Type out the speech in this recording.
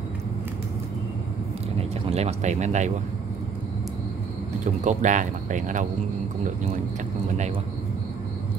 Cái này chắc mình lấy mặt tiền bên đây quá. Nói chung cốt đa thì mặt tiền ở đâu cũng được, nhưng mà chắc bên đây quá.